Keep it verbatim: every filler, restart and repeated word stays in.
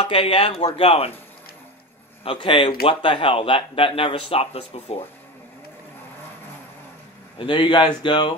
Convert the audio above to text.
A M, we're going. Okay, what the hell? That, that never stopped us before. And there you guys go.